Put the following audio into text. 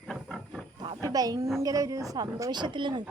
പാപ്പി ഭയങ്കര ഒരു സന്തോഷത്തിൽ.